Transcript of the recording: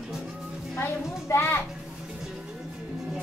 Maya, move back.